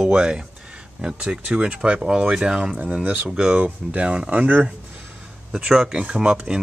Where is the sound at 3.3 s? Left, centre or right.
Centre.